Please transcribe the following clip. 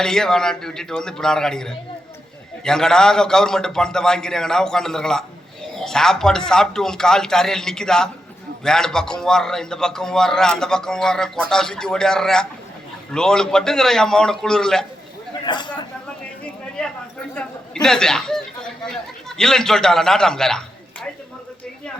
வேலையே வேணான்ட்டு விட்டுட்டு வந்து இப்போ நாடகம் ஆடிக்கிறேன். எங்கடா கவர்மெண்ட் பணத்தை வாங்கிக்கிறேன், எங்கடா உட்காந்துருக்கலாம். சாப்பாடு சாப்பிட்டு உன் கால் தரையில் நிற்குதா? வேனு பக்கம் ஓடுற, இந்த பக்கம் ஓடுற, அந்த பக்கம் ஓடுற, கொட்டா சுற்றி ஓடியாடுற, லோலு பட்டுங்கிற என் மவனை குளிரில். என்னது இல்லைன்னு சொல்லிட்டாங்களா நாட்டாம்காரா?